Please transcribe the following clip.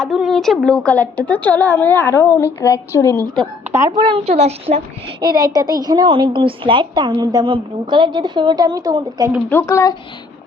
দাদু নিয়েছে ব্লু কালারটা। তো চলো আমরা আরও অনেক রাইড চড়ে নিই। তো তারপর আমি চলে আসলাম এই রাইডটাতে। এখানে অনেকগুলো স্লাইড, তার মধ্যে আমার ব্লু কালার যেহেতু ফেভারিট, আমি তোমাদেরকে আগে ব্লু কালার।